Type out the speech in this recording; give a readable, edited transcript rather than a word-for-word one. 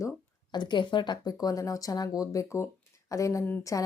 ಅದಕ್ಕೆ ಎಫರ್ಟ್ ಹಾಕಬೇಕು ಅಂದರೆ ನಾವು ಚೆನ್ನಾಗಿ ಓದಬೇಕು. ಅದೇ ನನ್ನ ಚಾನಲ್.